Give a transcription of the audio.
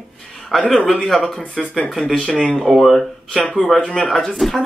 I didn't really have a consistent conditioning or shampoo regimen. I just kind